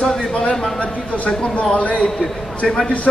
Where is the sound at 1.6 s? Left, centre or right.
Left.